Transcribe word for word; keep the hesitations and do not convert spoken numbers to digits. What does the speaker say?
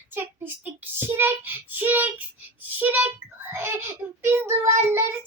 Çekmiştik. Şirek, Şirek, Şirek e, biz duvarları.